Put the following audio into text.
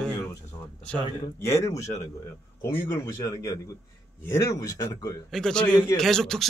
여러분 죄송합니다. 자. 얘를 무시하는 거예요. 공익을 무시하는 게 아니고 얘를 무시하는 거예요. 그러니까 지금 계속 특수.